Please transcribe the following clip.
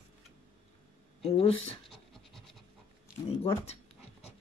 Ous. Godt.